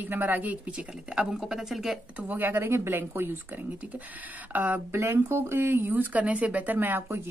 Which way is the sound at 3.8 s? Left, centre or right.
Right.